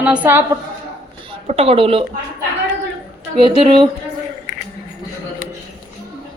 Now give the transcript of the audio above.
పనస పుట్టగొడుగులు, వెదురు.